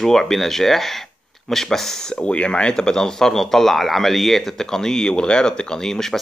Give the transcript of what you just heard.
بنجاح، مش بس يعني معناتها بدنا نضطر نطلع على العمليات التقنية والغير التقنية، مش بس.